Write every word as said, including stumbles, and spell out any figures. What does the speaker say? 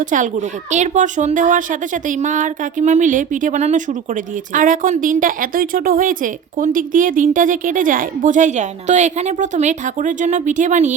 চাল গুঁড়ো করতে। এরপর সন্ধে হওয়ার সাথে সাথেই মা আর কাকিমা মিলে পিঠে বানানো শুরু করে দিয়েছে। আর এখন দিনটা এতই ছোট হয়েছে, কোন দিক দিয়ে দিনটা যে কেটে যায় বোঝাই যায় না। তো এখানে প্রথমে ঠাকুরের জন্য পিঠে বানিয়ে।